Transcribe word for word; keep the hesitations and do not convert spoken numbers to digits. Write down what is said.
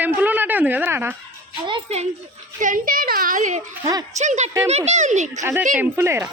Temple ఉన్నట్టే ఉంది కదా రాడా? అదే టెంట్ అది అచ్చం కట్టినట్టే ఉంది. అదే టెంపులేరా.